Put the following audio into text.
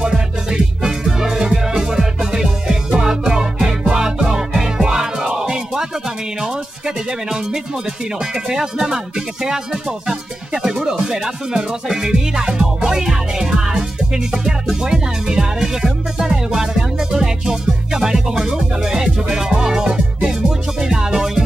Ponerte así, lo que yo quiero es ponerte así, en cuatro, en cuatro, en cuatro. En cuatro caminos que te lleven a un mismo destino. Que seas mi amante, que seas mi esposa, te aseguro serás una rosa en mi vida. No voy a dejar que ni siquiera te puedan mirar. Yo siempre seré el guardián de tu lecho, te amaré como nunca lo he hecho, pero ojo, ten mucho cuidado.